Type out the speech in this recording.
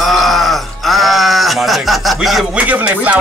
My nigga. We giving their flowers.